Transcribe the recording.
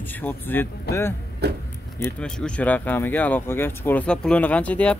37 73 raqamiga aloqaga chiqaverasizlar. Pulini qancha deyapti?